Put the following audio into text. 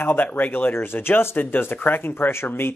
How that regulator is adjusted. Does the cracking pressure meet